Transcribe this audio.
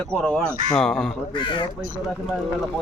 കുറവാണ്. ആ ആ.